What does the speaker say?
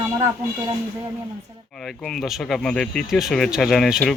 আমার আপন করে নিজে আমি এমন ছেলে। আলাইকুম দর্শক, আপনাদের প্রীতি ও শুভেচ্ছা জানিয়ে শুরু।